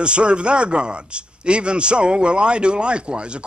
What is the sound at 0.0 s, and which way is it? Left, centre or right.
Speech, right.